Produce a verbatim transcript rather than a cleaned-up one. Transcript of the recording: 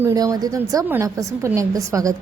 व्हिडिओमध्ये तुमचं मनापासून पुन्हा एकदा स्वागत.